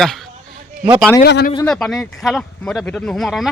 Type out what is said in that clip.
মই পানী গিলাচ আনিবিচোন দে, পানী খাই লওঁ। মই এতিয়া ভিতৰত নোসোমাওঁ তাৰমানে।